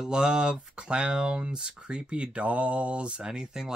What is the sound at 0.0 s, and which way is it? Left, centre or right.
Speech, centre.